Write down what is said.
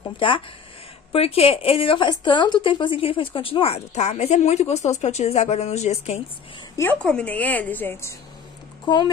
Comprar, porque ele não faz tanto tempo assim que ele foi descontinuado, tá? Mas é muito gostoso pra utilizar agora nos dias quentes. E eu combinei ele, gente, com o